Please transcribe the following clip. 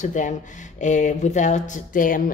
To them, without them.